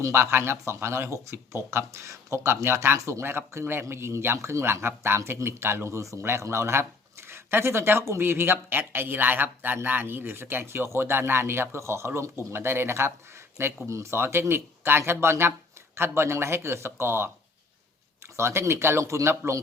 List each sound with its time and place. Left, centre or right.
0.0 s speech: right
18.3 s speech: right